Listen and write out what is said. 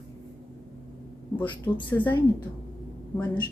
Бо ж тут все зайнято. У мене ж.